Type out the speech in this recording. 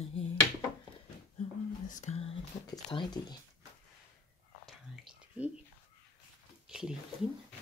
Over the sky. Look, it's tidy. Tidy. Clean.